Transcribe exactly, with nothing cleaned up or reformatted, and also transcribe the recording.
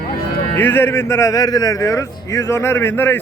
Yüzer bin lira verdiler diyoruz. Yüz onar bin lira.